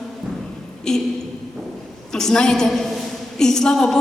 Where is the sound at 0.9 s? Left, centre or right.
Centre.